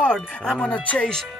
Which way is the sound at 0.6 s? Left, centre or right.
Left.